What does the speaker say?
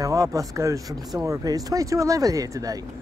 Now our bus goes from somewhere up here. It's 22:11 here today.